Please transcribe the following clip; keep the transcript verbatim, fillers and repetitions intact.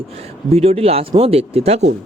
ভিডিওটি লাস্ট পর্যন্ত দেখতে থাকুন।